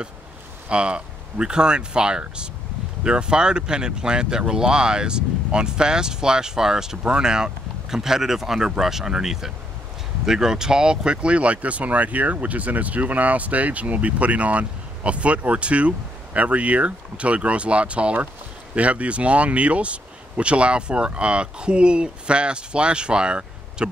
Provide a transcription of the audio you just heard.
Recurrent fires. They're a fire-dependent plant that relies on fast flash fires to burn out competitive underbrush underneath it. They grow tall quickly, like this one right here, which is in its juvenile stage and will be putting on a foot or two every year until it grows a lot taller. They have these long needles, which allow for a cool, fast flash fire to